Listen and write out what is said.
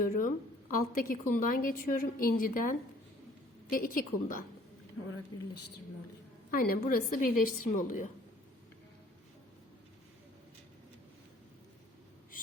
Alttaki kumdan geçiyorum, inciden ve iki kumdan. Orada birleştirme oluyor. Aynen, burası birleştirme oluyor.